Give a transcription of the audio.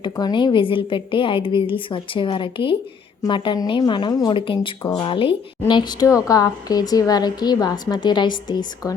పెట్టుకొని విజిల్ పెట్టి 5 విజిల్స్ వచ్చే వరకు మటన్ని మనం ఉడికించుకోవాలి. నెక్స్ట్ ఒక హాఫ్ కేజీ వరకు బాస్మతి రైస్ తీసుకొని.